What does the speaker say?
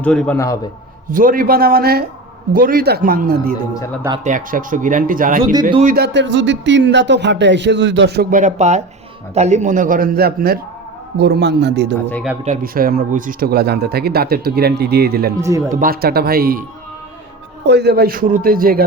জরিমানা হবে। জরিমানা মানে গরুই তাক মাংনা দিয়ে দেবো। ইনশাআল্লাহ দাঁতে 100 100 গ্যারান্টি যারা কিনবে। যদি দুই দাঁতের যদি তিন দাঁতও ফাটে এসে যদি দর্শক ভাইরা পায়, তাহলে মনে করেন যে আপনার গরু মাংনা দিয়ে দেবো। আচ্ছা, এই গাভীটার বিষয়ে আমরা বৈশিষ্ট্যগুলো জানতে থাকি। দাঁতের তো গ্যারান্টি দিয়ে দিলেন। জি ভাই। তো বাচ্চাটা ভাই? ওই যে ভাই শুরুতে যে।